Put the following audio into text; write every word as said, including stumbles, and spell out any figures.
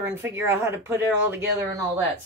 And figure out how to put it all together and all that.